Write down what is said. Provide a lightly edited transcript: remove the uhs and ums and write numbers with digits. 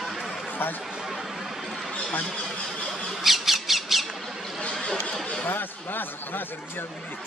बस बस बस।